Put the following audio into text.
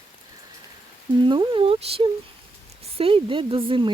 Ну, в общем, все йде до зими.